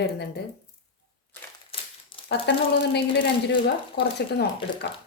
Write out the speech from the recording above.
വരുന്നുണ്ട്. 10 എണ്ണം ഉള്ളൂന്നുണ്ടെങ്കിൽ ഒരു 5 രൂപ കുറച്ചിട്ട് എടുക്കാം.